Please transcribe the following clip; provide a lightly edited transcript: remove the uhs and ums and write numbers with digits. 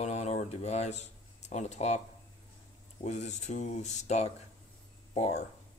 On our device on the top with these two stuck bar.